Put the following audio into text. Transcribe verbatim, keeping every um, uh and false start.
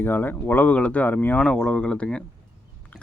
காலை உழவு கழுத்து அருமையான உழவு கழுத்துங்க.